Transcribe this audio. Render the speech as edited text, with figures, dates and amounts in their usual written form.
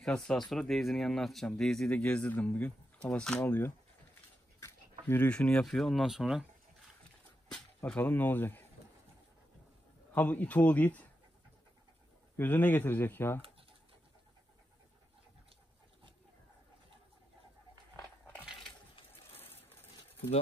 Birkaç saat sonra Daisy'nin yanına atacağım. Daisy'yi de gezdirdim bugün. Havasını alıyor. Yürüyüşünü yapıyor. Ondan sonra bakalım ne olacak. Ha bu it oğlu it. Gözüne getirecek ya. Bu da